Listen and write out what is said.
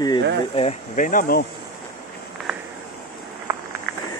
Vem na mão.